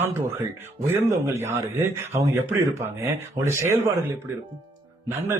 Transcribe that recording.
சான்றோர்கள், உயர்ந்தவங்க யாரு, அவங்க எப்படி இருப்பாங்க, அவங்களுடைய செயல்பாடுகள் எப்படி இருக்கும்? நன்னெறி.